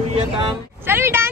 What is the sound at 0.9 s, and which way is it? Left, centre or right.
Speech, centre.